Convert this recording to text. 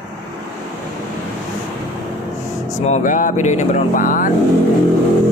Semoga video ini bermanfaat.